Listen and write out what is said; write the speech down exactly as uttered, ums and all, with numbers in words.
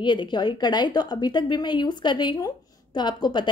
ये देखिए, और ये कढ़ाई तो अभी तक भी मैं यूज़ कर रही हूँ, तो आपको पता।